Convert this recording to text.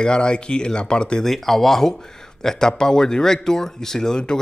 Aquí en la parte de abajo está PowerDirector y si le doy un toque.